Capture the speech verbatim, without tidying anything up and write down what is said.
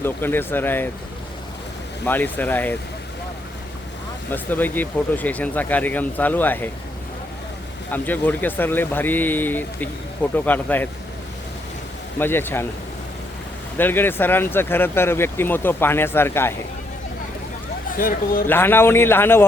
Lokhande sir आहेत, माळी sir आहेत. मस्तपैकी फोटो सेशनचा कार्यक्रम चालू आहे. आमचे घोडके सर लय भारी ती फोटो काढतायत. मजा छान. दळगडे सरांचं खरं तर व्यक्तिमत्व पाहण्यासारखं आहे. शर्टवर. लहानावणी लहान.